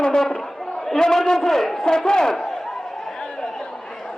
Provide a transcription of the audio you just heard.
Emergency second.